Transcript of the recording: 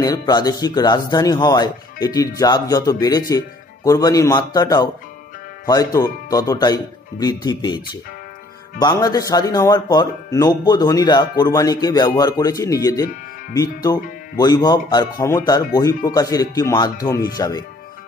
প্রাদেশিক রাজধানী হওয়ায় এটির জাঁক যত বেড়েছে, কোরবানির মাত্রাটাও হয়তো ততটাই বৃদ্ধি পেয়েছে। বাংলাদেশ স্বাধীন হওয়ার পর নব্য ধনীরা কোরবানিকে ব্যবহার করেছে নিজেদের বিত্ত, বৈভব আর ক্ষমতার বহিঃপ্রকাশের একটি মাধ্যম হিসাবে।